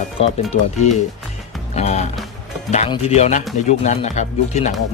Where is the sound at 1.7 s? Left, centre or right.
Left.